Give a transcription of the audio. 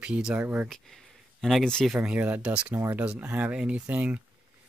Pede's artwork. And I can see from here that Dusknoir doesn't have anything.